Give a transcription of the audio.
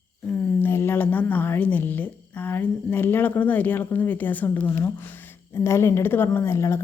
നെല്ലളന്ന നാഴി നെല്ല്, നാഴി നെല്ലളക്കണതും അരി അളക്കണതും വ്യത്യാസമുണ്ട് തോന്നുന്നു. എന്തായാലും എന്റെ അടുത്ത് പറഞ്ഞു.